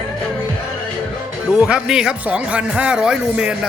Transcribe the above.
ดูครับนี่ครับ 2,500 ลูเมนนะ